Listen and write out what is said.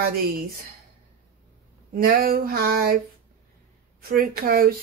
These. No high fructose.